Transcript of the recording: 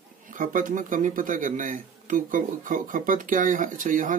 खपत में कमी पता करना है। तो खपत क्या है यहाँ, अच्छा यहाँ।